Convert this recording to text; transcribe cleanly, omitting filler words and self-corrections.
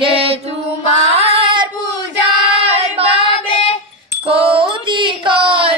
তোমাৰ পূজাৰ বাবে কৌটিকৰ।